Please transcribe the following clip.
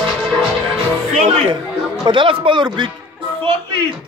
Solid. Okay. U dlala small or big? Solid.